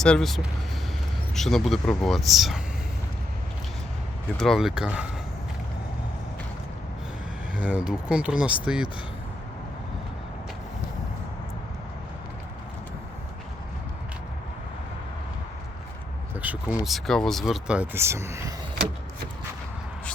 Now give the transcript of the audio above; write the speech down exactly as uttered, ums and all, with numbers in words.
Сервісу. Машина буде пробиватися. Гідравліка е, двохконтурна стоїть. Так що, кому цікаво, звертайтеся.